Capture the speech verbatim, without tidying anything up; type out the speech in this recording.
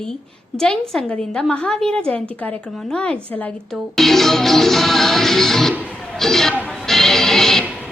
ಜೈನ್ ಸಂಘದಿಂದ ಮಹಾವೀರ ಜಯಂತಿ ಕಾರ್ಯಕ್ರಮವನ್ನು ಆಯೋಜಿಸಲಾಗಿತ್ತು.